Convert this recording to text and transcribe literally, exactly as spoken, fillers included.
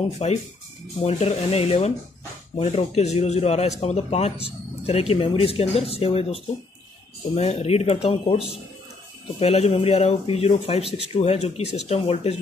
Five, monitor N A eleven, monitor okay zero zero आ रहा है। इसका मतलब पांच तरह की मेमोरी इसके अंदर सेव है दोस्तों। तो मैं रीड करता हूँ कोड्स। तो पहला जो मेमोरी आ रहा है वो P zero five six two है, जो कि सिस्टम वोल्टेज।